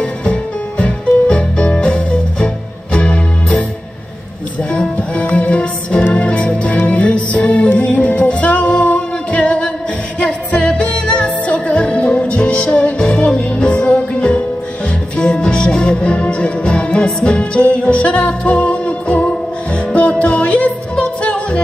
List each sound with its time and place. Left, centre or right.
0.0 s music: left
4.9 s music: left